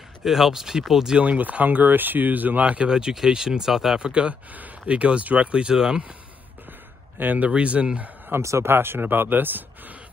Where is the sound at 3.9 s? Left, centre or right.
Right.